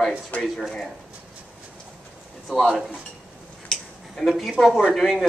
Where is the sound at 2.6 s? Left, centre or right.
Centre.